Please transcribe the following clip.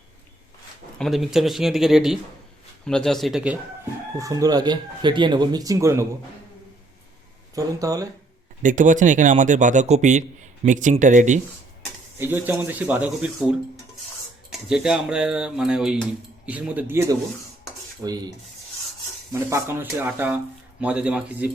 আমাদের মিক্সচার মেশিনের দিকে রেডি। আমরা জাস্ট এটাকে খুব সুন্দর আগে ফেটিয়ে নেবো, মিক্সিং করে নেবো। চলুন তাহলে। দেখতে পাচ্ছেন এখানে আমাদের বাঁধাকপির মিক্সিংটা রেডি। এই যে হচ্ছে আমাদের সেই বাঁধাকপির পুর, যেটা আমরা মানে ওই ইসের মধ্যে দিয়ে দেবো, ওই মানে পাকানো সে আটা ময়দা দিয়ে মাখিয়ে যে।